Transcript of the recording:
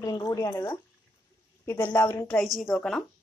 Drink കൂടിയാണിത്. ഇതെല്ലാവരും try ചെയ്ത് നോക്കണം.